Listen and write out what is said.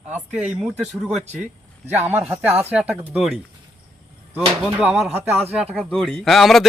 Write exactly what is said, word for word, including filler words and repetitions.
আজকে এই মুহূর্তে শুরু করছি যে আমার হাতে আছে একটা দড়ি। তো বন্ধু, আমার হাতে আছে একটা দড়ি। হ্যাঁ, আমরা।